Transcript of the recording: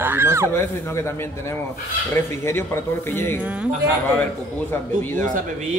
Y no solo eso, sino que también tenemos refrigerio para todos los que lleguen. O sea, va a haber pupusas, bebidas. Pupusas, bebidas.